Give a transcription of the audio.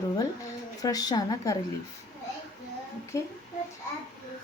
துருவல், ஃப்ரெஷ்ஷான கறி லீஃப். ஓகே.